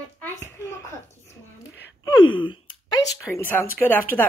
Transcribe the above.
Ice cream or cookies, Ma'am? Ice cream sounds good after that.